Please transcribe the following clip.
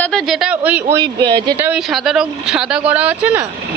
দাদা, যেটা ওই সাদা রং সাদা করা আছে না?